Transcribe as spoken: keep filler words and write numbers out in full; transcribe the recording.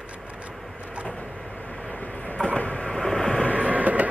(no speech)